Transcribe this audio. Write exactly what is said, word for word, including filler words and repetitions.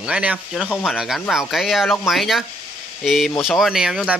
Anh em, chứ nó không phải là gắn vào cái lốc máy nhá. Thì một số anh em chúng ta.